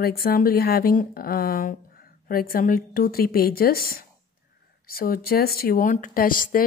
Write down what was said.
For example, you're having for example 2-3 pages. So just you want to touch the